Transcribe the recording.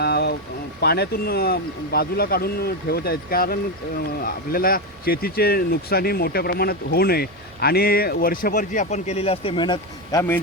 पाण्यातून बाजूला काढून ठेवत आहेत, कारण आपल्याला शेतीचे नुकसानी मोठ्या प्रमाणात होऊ नये आणि वर्षभर जी आपण केलेली असते मेहनत, या मेहनत.